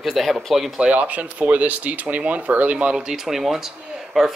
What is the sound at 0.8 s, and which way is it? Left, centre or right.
Speech, right.